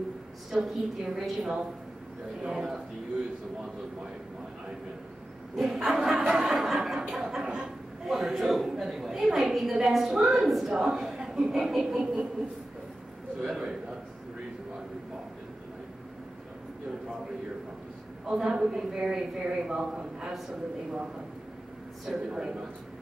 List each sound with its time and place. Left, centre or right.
0.5 s a woman's voice: centre
2.4 s speech: centre
5.6 s a man's voice: centre
13.5 s a man's voice: centre
18.2 s a man's voice: centre
22.3 s a man's voice: centre